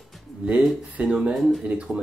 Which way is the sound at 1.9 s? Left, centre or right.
Right.